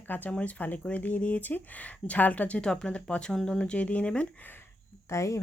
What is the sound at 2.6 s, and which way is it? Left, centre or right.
Speech, centre.